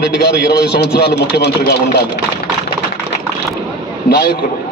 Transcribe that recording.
రెడ్డి గారు 20 సంవత్సరాలు ముఖ్యమంత్రిగా ఉండాలి. నాయకుడు.